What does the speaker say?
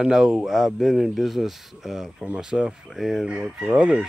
I know I've been in business for myself and worked for others.